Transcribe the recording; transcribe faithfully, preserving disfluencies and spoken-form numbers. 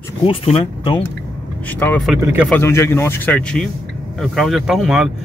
Custo, né? Então, eu falei pra ele que ia fazer um diagnóstico certinho. Aí o carro já tá arrumado.